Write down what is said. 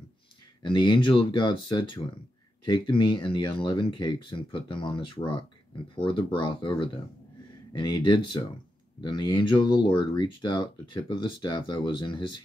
And the angel of God said to him, "Take the meat and the unleavened cakes and put them on this rock, and pour the broth over them." And he did so. Then the angel of the Lord reached out the tip of the staff that was in his